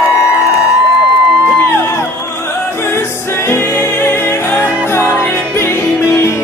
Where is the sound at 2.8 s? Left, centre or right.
Left.